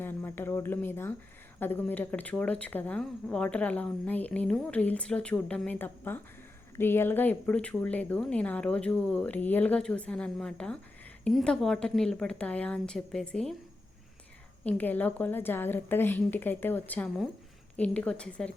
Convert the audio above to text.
అనమాట రోడ్ల మీద. అదిగో మీరు అక్కడ చూడొచ్చు కదా, వాటర్ అలా ఉన్నాయి. నేను రీల్స్లో చూడడమే తప్ప రియల్గా ఎప్పుడూ చూడలేదు. నేను ఆ రోజు రియల్గా చూశాను అనమాట, ఇంత వాటర్ నిలబడతాయా అని చెప్పేసి. ఇంకా ఎలాగోలా జాగ్రత్తగా ఇంటికైతే వచ్చాము. ఇంటికి వచ్చేసరికి.